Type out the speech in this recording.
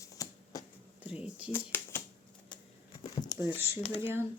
Третій. Перший варіант.